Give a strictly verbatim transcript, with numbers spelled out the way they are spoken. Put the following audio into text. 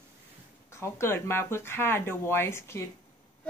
เขาเกิดมาเพื่อฆ่า The Voice Kid.